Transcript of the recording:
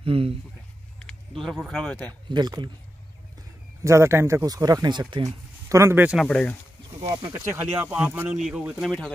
Fruit है, दूसरा fruit खराब होता है। बिल्कुल, ज़्यादा टाइम तक उसको रख नहीं सकते हैं, तुरंत बेचना पड़ेगा। इसको तो आपने कच्चे खा लिया, आप मानो नहीं कहोगे इतना मीठा होता है।